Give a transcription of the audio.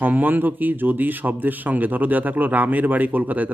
সম্বন্ধ কি? যদি শব্দের সঙ্গে ধরো দেওয়া থাকলো রামের বাড়ি কলকাতায়,